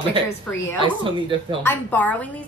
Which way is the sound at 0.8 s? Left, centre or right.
Centre.